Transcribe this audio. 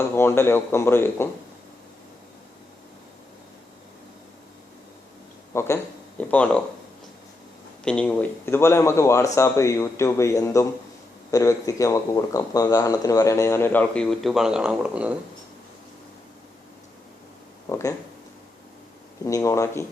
ഫോണിൻ്റെ lock number ചോദിക്കും. Okay, ഇപ്പോൾ കണ്ടോ പിന്നിങ് പോയി. ഇതുപോലെ നമുക്ക് വാട്സാപ്പ്, യൂട്യൂബ് എന്തും ഒരു വ്യക്തിക്ക് നമുക്ക് കൊടുക്കാം. ഇപ്പോൾ ഉദാഹരണത്തിന് പറയുകയാണെങ്കിൽ ഞാനൊരാൾക്ക് യൂട്യൂബാണ് കാണാൻ കൊടുക്കുന്നത്. ഓക്കെ, പിന്നിങ് ഓണാക്കി.